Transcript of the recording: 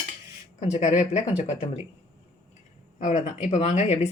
கொஞ்சம் கருவேப்பிலை, கொஞ்சம் கொத்தமல்லி, அவ்வளோதான். இப்போ வாங்க எப்படி.